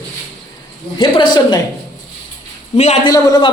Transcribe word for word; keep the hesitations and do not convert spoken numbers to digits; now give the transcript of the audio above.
हे प्रसन्न आहे. मी आधीला बोललो.